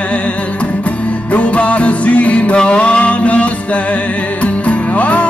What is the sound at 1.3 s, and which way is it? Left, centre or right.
Music, left.